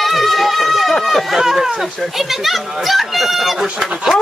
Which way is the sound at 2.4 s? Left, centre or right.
Centre.